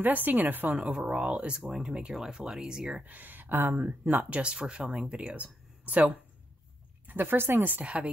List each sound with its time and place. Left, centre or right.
0.0 s speech: right
0.7 s speech: centre
3.0 s speech: right
4.4 s speech: centre
7.1 s a woman's voice: right
7.6 s speech: right